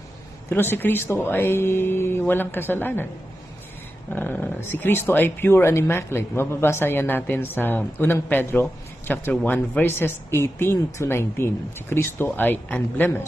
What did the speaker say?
Pero si Kristo ay walang kasalanan. Si Kristo ay pure and immaculate. Mababasa yan natin sa Unang Pedro chapter 1 verses 18 to 19. Si Kristo ay unblemished.